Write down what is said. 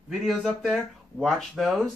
videos up there. Watch those.